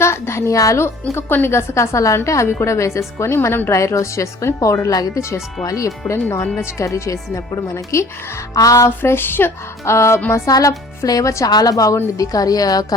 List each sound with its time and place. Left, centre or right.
0.0 s a woman's voice: left
1.1 s a woman's voice: left
3.7 s speech: left
5.6 s speech: left
6.2 s a woman's voice: left
8.5 s a woman's voice: left
9.0 s speech: left
9.8 s a woman's voice: left
10.5 s a woman's voice: left